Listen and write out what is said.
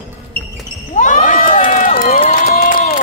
나이스! 오!